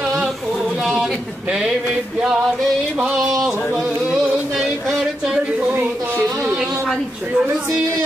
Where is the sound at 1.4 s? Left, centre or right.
Centre.